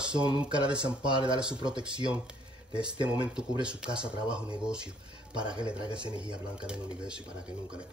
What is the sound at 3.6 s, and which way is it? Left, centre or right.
Speech, centre.